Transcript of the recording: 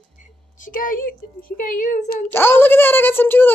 She got you. He got you some. Oh, look at that. I got some too.